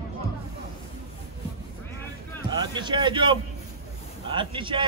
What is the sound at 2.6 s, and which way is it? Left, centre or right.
A man's voice, centre.